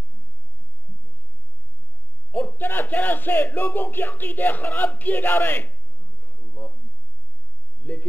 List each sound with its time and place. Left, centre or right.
2.3 s speech: left
7.8 s speech: left